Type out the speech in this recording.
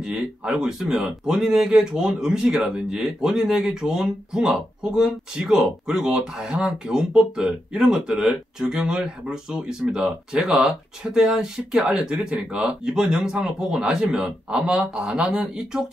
알고 있으면 본인에게 좋은 음식이라든지 본인에게 좋은 궁합 혹은 직업 그리고 다양한 개운법들 이런 것들을 적용을 해볼 수 있습니다. 제가 최대한 쉽게 알려드릴 테니까 이번 영상을 보고 나시면 아마 나는 이쪽